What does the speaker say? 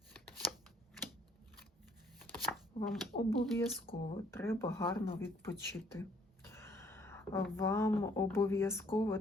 Вам обов'язково треба гарно відпочити. Вам обов'язково.